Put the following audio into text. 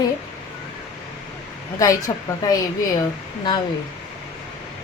गाई छप्पा काय नाव आहे.